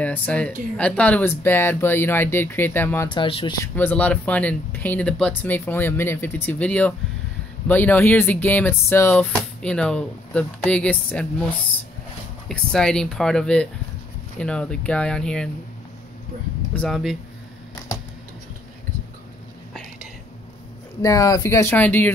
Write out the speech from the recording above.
Yes, I thought it was bad, but you know, I did create that montage, which was a lot of fun and pain in the butt to make for only a minute and 52 video. But you know, here's the game itself. You know, the biggest and most exciting part of it. You know, the guy on here and zombie. I already did it. Now, if you guys try and do your